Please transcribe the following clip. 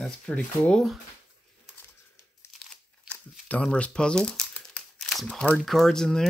That's pretty cool. Donruss puzzle. Some hard cards in there.